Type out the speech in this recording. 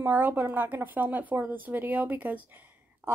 Tomorrow, but I'm not going to film it for this video because